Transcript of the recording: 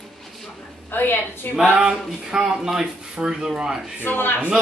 Oh yeah, the two Man, you can't knife through the riot shield. Another